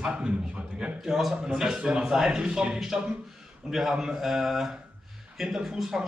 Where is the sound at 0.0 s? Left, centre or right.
Right.